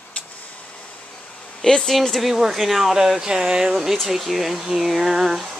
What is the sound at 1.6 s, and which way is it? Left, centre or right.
Speech, centre.